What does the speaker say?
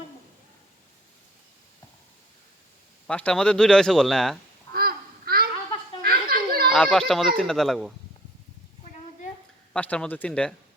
পাঁচটার মধ্যে দুইটা হয়েছে গোল না? আর পাঁচটার মধ্যে তিনটা দেওয়া লাগবো। পাঁচটার মধ্যে তিনটা।